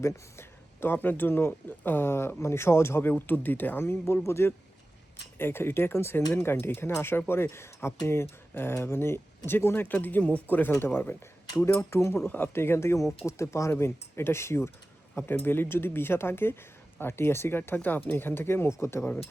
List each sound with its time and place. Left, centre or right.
0.0 s a sound: left
0.9 s speech: left
3.0 s speech: left
4.3 s speech: left
9.8 s speech: left
10.8 s speech: left
11.8 s speech: left
12.2 s speech: left
13.2 s speech: left
15.1 s speech: left